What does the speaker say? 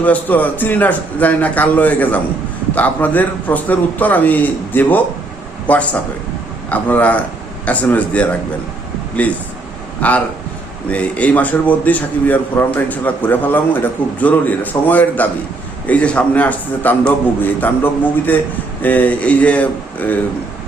ব্যস্ত, চিনি না জানি না কার লয়ে যাবো। তো আপনাদের প্রশ্নের উত্তর আমি দেব হোয়াটসঅ্যাপে, আপনারা SMS দিয়ে রাখবেন প্লিজ। আর এই মাসের মধ্যেই সাকিবিয়ান ফোরামটা ইনশাল্লাহ করে ফেলাম, এটা খুব জরুরি, এটা সময়ের দাবি। এই যে সামনে আসতেছে তাণ্ডব মুভি, এই তাণ্ডব মুভিতে এই যে।